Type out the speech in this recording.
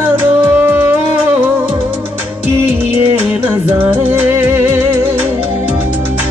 की ये नजारे।